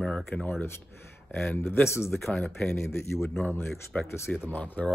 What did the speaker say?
American artist. And this is the kind of painting that you would normally expect to see at the Montclair.